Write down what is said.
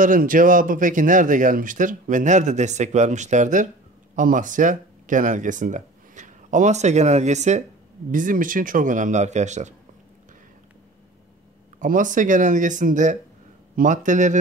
Cevabı peki nerede gelmiştir ve nerede destek vermişlerdir? Amasya Genelgesi'nde. Amasya Genelgesi bizim için çok önemli arkadaşlar. Amasya Genelgesi'nde maddelerin